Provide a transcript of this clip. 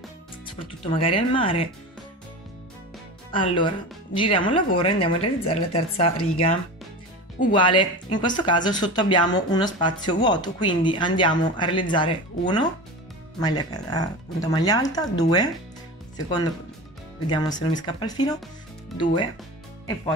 soprattutto magari al mare. Allora, giriamo il lavoro e andiamo a realizzare la terza riga. Uguale, in questo caso sotto abbiamo uno spazio vuoto, quindi andiamo a realizzare 1 maglia, punto maglia alta, 2, secondo, vediamo se non mi scappa il filo, 2 e poi